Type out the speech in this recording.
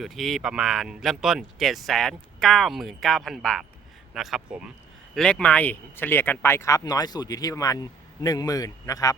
อยู่ที่ประมาณเริ่มต้น 799,000 บาทนะครับผมเลขไมล์เฉลี่ยกันไปครับ น้อยสุดอยู่ที่ประมาณ 10,000นะครับ